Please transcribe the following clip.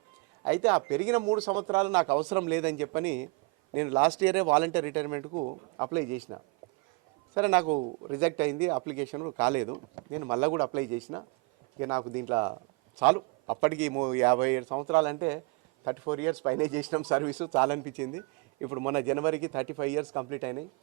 అయితే ఆ పెరిగిన 3 సంవత్సరాలు నాకు అవసరం లేదని చెప్పని నేను లాస్ట్ ఇయరే వాలంటీర్ రిటైర్మెంట్కు అప్లై చేసిన. సరే, నాకు రిజెక్ట్ అయింది, అప్లికేషన్ కాలేదు. నేను మళ్ళీ కూడా అప్లై చేసిన. ఇక నాకు దీంట్లో చాలు, అప్పటికి 57 సంవత్సరాలు అంటే 34 ఇయర్స్ పైనే చేసినాం సర్వీసు, చాలా అనిపించింది. ఇప్పుడు మొన్న జనవరికి 35 ఇయర్స్ కంప్లీట్ అయినాయి.